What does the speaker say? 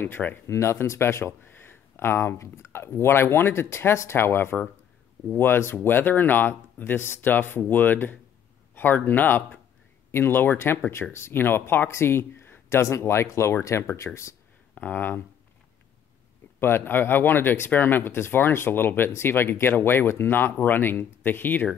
Tray, nothing special. What I wanted to test, however, was whether or not this stuff would harden up in lower temperatures. You know, epoxy doesn't like lower temperatures. But I wanted to experiment with this varnish a little bit and see if I could get away with not running the heater.